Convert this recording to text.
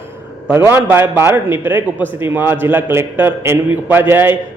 ભગવાનભાઈ બારડની પ્રેરક ઉપસ્થિતિમાં જિલ્લા કલેક્ટર એનવી ઉપાધ્યાય.